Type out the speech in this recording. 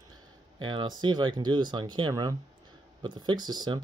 And I'll see if I can do this on camera, but the fix is simple.